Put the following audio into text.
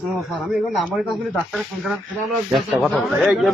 Sir, আমি এখন number আসলে ডাক্তারের ফোন করা। একটা কথা বলি। এই।